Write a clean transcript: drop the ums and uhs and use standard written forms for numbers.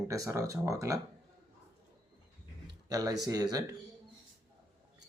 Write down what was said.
Venkateswararao Chavakula, LIC agent.